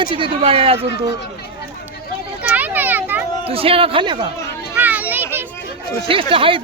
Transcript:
ते तू बाय अजून तू? काय नाही आता. तू शेंगा खाल्ल्या का? हा, लई टेस्टी. टेस्ट आहे.